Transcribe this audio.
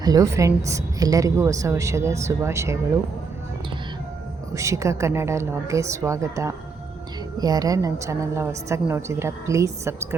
Hello friends, ಎಲ್ಲರಿಗೂ ಹೊಸ ವರ್ಷದ ಶುಭಾಶಯಗಳು. ಉಷಿಕಾ ಕನ್ನಡ ಲಾಗ್ಗೆ ಸ್ವಾಗತ. ಯಾರ್ಯಾರು ನನ್ನ ಚಾನಲ್ನ ಹೊಸ್ದಾಗಿ ನೋಡ್ತಿದ್ದೀರಾ, ಪ್ಲೀಸ್ ಸಬ್ಸ್ಕ್ರೈಬ್.